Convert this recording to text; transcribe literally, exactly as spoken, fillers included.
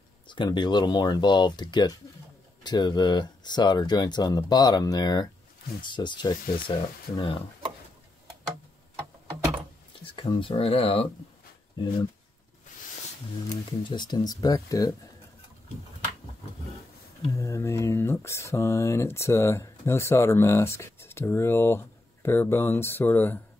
It's gonna be a little more involved to get to the solder joints on the bottom there. Let's just check this out for now. Just comes right out, and, and we can just inspect it. I mean, looks fine. It's a uh, no solder mask. Just a real bare bones sort of.